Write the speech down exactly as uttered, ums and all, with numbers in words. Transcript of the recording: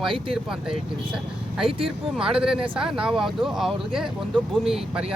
I ತೀರ್ಪು ಅಂತ ಹೇಳ್ತೀವಿ ಸರ್. I ತೀರ್ಪು ಮಾಡಿದ್ರೇ ಸಹ ನಾವು ಅದು ಅವ್ರಿಗೆ ಒಂದು ಭೂಮಿ ಪರಿಹಾರ.